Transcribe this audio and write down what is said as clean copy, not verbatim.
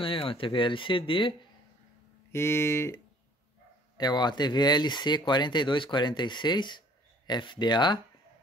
Né? Uma TV LCD e é a TV LC4246 FDA.